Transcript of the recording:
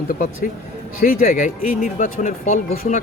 শুনতে পাচ্ছি। সেই জায়গায় এই নির্বাচনের ফল ঘোষণা।